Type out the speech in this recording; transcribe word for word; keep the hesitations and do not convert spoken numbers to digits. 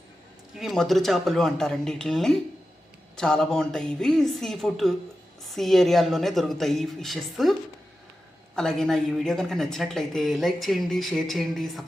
ఇవి మధుర చేపలు అంటారండి వీటిని. చాలా బాగుంటాయి ఇవి. Sea food, see ఏరియాల్లోనే దొరుకుతాయి ఈ ఫిషెస్. అలాగే నా ఈ వీడియో కనుక నచ్చినట్లయితే లైక్ చేయండి, షేర్ చేయండి.